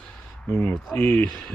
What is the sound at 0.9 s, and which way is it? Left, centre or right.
Speech, centre.